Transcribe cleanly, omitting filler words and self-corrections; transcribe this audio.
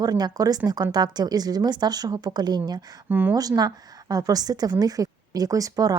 Корисних контактів із людьми старшого покоління. Можна просити в них якоїсь поради.